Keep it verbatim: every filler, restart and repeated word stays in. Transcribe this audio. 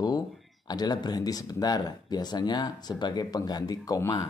Adalah berhenti sebentar, biasanya sebagai pengganti koma.